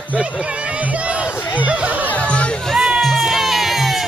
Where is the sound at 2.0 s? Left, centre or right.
Left.